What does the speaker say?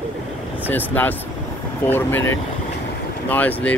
Since last 4 minutes, now is leaving.